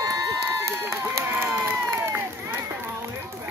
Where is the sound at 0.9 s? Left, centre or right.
Right.